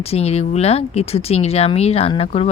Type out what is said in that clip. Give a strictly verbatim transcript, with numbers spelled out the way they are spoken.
চিংড়িগুলা, কিছু চিংড়ি আমি রান্না করব।